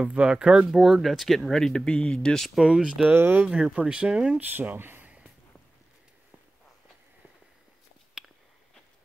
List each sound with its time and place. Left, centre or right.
0.0 s speech: centre
2.6 s speech: centre
3.2 s speech: right
3.4 s speech: centre
4.4 s speech: right
5.0 s a sound: centre
8.2 s a sound: centre